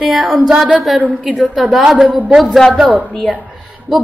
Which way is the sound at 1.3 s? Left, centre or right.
Centre.